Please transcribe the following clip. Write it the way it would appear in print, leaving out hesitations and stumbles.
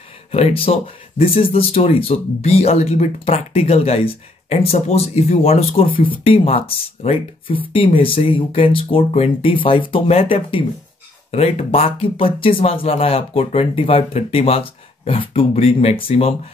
Right? So this is the story. So be a little bit practical, guys. And suppose if you want to score 50 marks, right? 50 में से you can score 25 तो math apti में, right? बाकी 25 marks लाना है आपको, 25 30 marks you have to bring maximum.